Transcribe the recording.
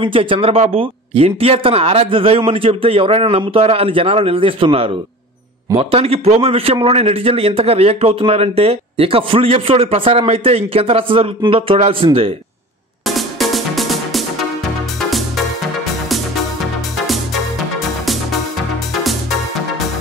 చంద్రబాబు ఎన్టీఆర్ తన ఆరాధ్య దైవమని చెబితే ఎవరైనా నమ్ముతారా అని జనాలు నిలదీస్తున్నారు. మొత్తానికి ప్రోమో విషయంలోనే నెటిజన్లు ఎంతగా రియాక్ట్ అవుతున్నారంటే ఇక ఫుల్ ఎపిసోడ్ ప్రసారం అయితే ఇంకెంత రచ్చ జరుగుతుందో చూడాల్సిందే.